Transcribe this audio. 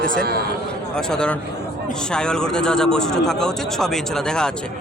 দেখতেছেন অসাধারণ সাইওয়াল গরুতে যা যা বৈশিষ্ট্য থাকা উচিত সবই ইনশাল্লাহ দেখা যাচ্ছে।